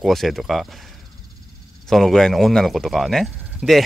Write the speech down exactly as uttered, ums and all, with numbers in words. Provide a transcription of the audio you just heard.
校生とか、そのぐらいの女の子とかはね。で、